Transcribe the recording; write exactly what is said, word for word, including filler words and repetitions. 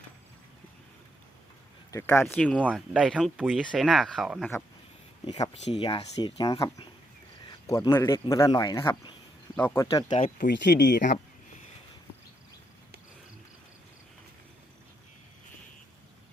จากการขี้งัวได้ทั้งปุ๋ยใส่หน้าเขานะครับ นี่ครับขี้ยาสีดยาครับ กวดมือเล็กมือละหน่อยนะครับ เราก็จะได้ปุ๋ยที่ดีนะครับ